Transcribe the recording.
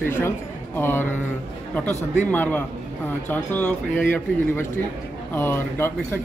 Seychelles और doctor Sandeep Marwah, chancellor of AIFT university और mister.